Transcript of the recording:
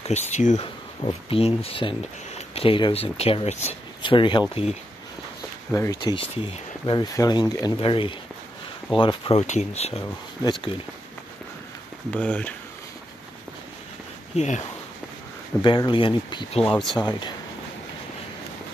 A stew of beans and potatoes and carrots. It's very healthy, very tasty, very filling, and a lot of protein, so that's good. But yeah, barely any people outside.